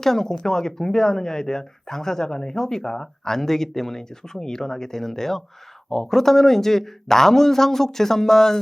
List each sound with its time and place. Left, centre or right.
0.0 s a man's voice: centre